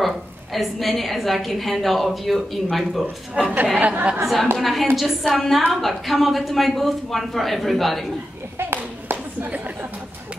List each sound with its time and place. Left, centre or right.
0.0 s a woman's voice: centre
3.4 s speech: right
4.6 s a woman's voice: centre
8.5 s clapping: right